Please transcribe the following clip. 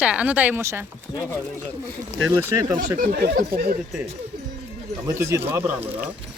Ще, а ну дай йому ще. Ти лиши, там ще купа, купа буде ти. А ми тоді два брали, так?